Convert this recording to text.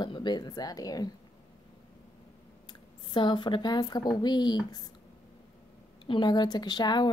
Put my business out there. So for the past couple weeks, when I go to take a shower,